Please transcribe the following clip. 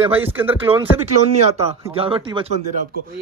भाई इसके अंदर क्लोन से भी क्लोन नहीं आता। क्या टी बचपन दे रहा है आपको।